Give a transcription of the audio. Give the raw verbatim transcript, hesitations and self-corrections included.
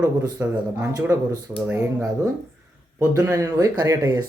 కూడా కురుస్తుంది కదా, మంచు కూడా కురుస్తుంది కదా, ఏం కాదు. పొద్దున్న నేను పోయి కరియట చేస్తాను.